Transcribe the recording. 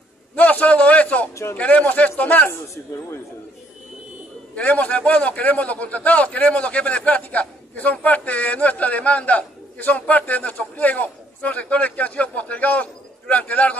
No solo eso, queremos esto más. Queremos el bono, queremos los contratados, queremos los jefes de práctica, que son parte de nuestra demanda, que son parte de nuestro pliego, son sectores que han sido postergados durante largo.